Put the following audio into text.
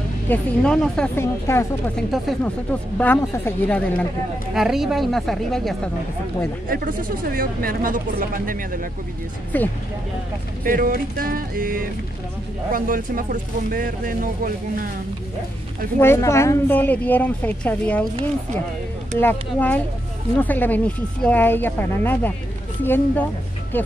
Que si no nos hacen caso, pues entonces nosotros vamos a seguir adelante, arriba y más arriba y hasta donde se pueda. El proceso se vio mermado por la pandemia de la COVID-19. Sí. Pero ahorita, cuando el semáforo estuvo en verde, ¿no hubo algún Fue cuando le dieron fecha de audiencia, la cual no se le benefició a ella para nada, siendo que